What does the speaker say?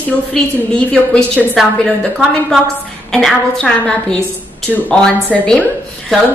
Feel free to leave your questions down below in the comment box and I will try my best to answer them. Don't